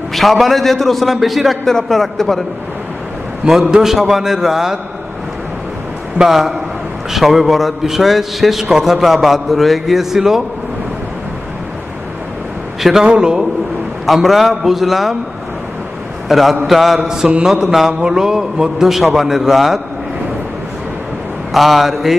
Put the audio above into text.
শাবানে যেহেতু রসুলাম বেশি রাখতেন, আপনারা রাখতে পারেন। মধ্য শাবানের রাত বা শবে বরাত বিষয়ে শেষ কথাটা বাদ রয়ে গিয়েছিল, সেটা হলো আমরা বুঝলাম রাতটার সুন্নত নাম হলো মধ্য শাবানের রাত, আর এই